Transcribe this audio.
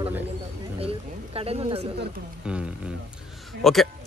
കടയിൽ. ഓക്കെ.